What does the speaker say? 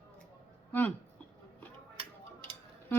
อืม